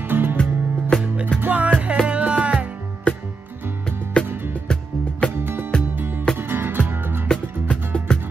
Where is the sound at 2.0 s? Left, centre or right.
Right.